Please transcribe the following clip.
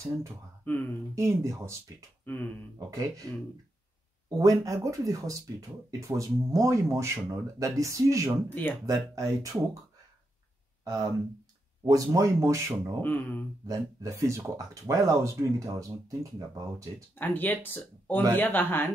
Tend to her in the hospital. Okay? When I got to the hospital, it was more emotional. The decision that I took was more emotional than the physical act. While I was doing it, I was not thinking about it. And yet, on the other hand,